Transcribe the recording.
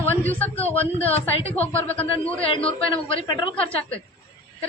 ಒಂದು ದಿವ್ಸಕ್ಕೆ ಒಂದು ಸೈಟಿಗೆ ಹೋಗಿ ಬರ್ಬೇಕಂದ್ರೆ 100-200 ರೂಪಾಯಿ ನಮಗೆ ಬರೀ ಪೆಟ್ರೋಲ್ ಖರ್ಚಾಗ್ತೈತಿ.